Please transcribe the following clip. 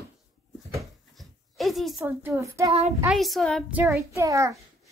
Izzy slept with Dad. I slept right there.